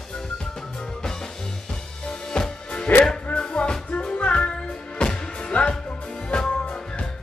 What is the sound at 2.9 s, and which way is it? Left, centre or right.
Music, left.